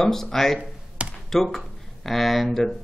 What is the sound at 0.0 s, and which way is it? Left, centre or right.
Speech, centre.